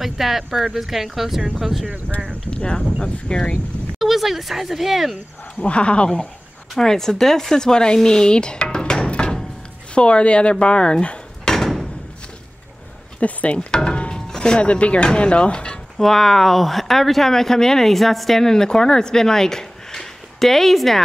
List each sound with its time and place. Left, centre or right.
0.0 s speech: centre
2.2 s speech: left
4.0 s speech: centre
5.6 s speech: left
6.8 s speech: centre
13.2 s speech: left
13.6 s wood: centre
14.1 s speech: centre
16.0 s speech: centre